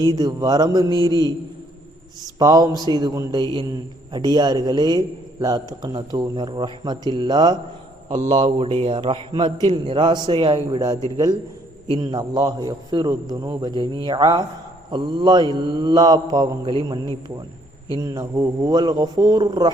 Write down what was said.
மீது வரம்பு மீறி பாவம் செய்து கொண்ட என் அடியார்களே, லா தக்னது மிர் ரஹ்மத்தில்லா, அல்லாஹ்வுடைய ரஹ்மத்தில் நிராசையாகி விடாதீர்கள். இன் அல்லாஹ் யக்ஃபிரு துனூப ஜமீஆ, அல்லாஹ் எல்லா பாவங்களையும் மன்னிப்பவன். இன்னஹு ஹுவல் கஃபூருர்.